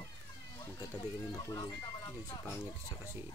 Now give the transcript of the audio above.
Magkatabi kami matulog. Yan si Pangit at saka si